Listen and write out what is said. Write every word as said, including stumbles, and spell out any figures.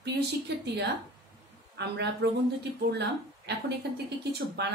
প্রিয় শিক্ষার্থীরা, আমরা প্রবন্ধটি পড়লাম। এখন এখান থেকে কিছু বানান।